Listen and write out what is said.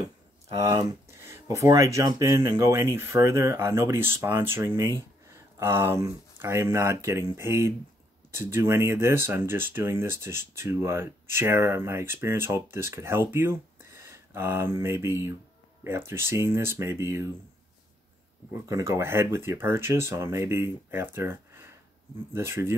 Before I jump in and go any further, nobody's sponsoring me. I am not getting paid to do any of this. I'm just doing this to share my experience. Hope this could help you. Maybe you, after seeing this, maybe you were going to go ahead with your purchase, or maybe after this review,